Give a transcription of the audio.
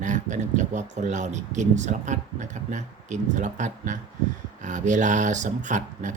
นะก็เนื่องจากว่าคนเรานี่กินสารพัดนะครับนะกินสารพัดนะ เวลาสัมผัสนะ